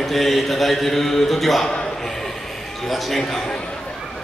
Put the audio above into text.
ていただいている時は、18年間。